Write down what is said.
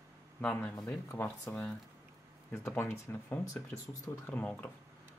Данная модель кварцевая. Из дополнительных функций присутствует хронограф.